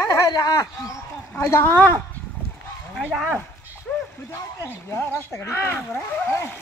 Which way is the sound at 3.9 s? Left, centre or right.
Centre.